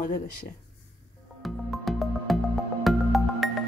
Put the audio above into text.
بشه.